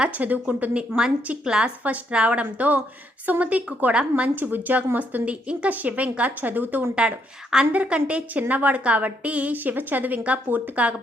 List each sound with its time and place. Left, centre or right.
0.0 s a woman's voice: right